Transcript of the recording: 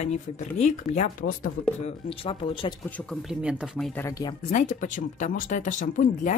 Фаберлик, я просто вот начала получать кучу комплиментов, мои дорогие. Знаете почему? Потому что это шампунь для